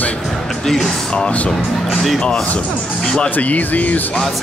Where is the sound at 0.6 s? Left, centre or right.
Centre.